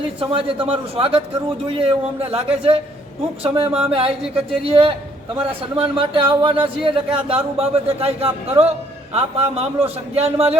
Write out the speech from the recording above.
દલિત સમાજે તમારું સ્વાગત કરવું જોઈએ એવું અમને લાગે છે. ટૂંક સમયમાં અમે આઈજી કચેરીએ તમારા સન્માન માટે આવવાના છીએ, એટલે કે આ દારૂ બાબતે કાંઈક આપ કરો, આપ આ મામલો સંજ્ઞાનમાં લ્યો.